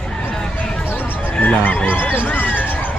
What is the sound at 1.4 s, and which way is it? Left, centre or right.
Speech, left.